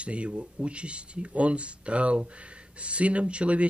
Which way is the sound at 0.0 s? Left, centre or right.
Right.